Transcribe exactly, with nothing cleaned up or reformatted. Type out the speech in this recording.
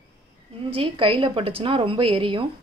இஞ்சி கையில் பட்டுச்சுன்னா ரொம்ப எரியும்.